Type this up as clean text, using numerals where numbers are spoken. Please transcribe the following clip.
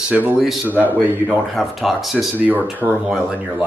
Civilly, so that way you don't have toxicity or turmoil in your life.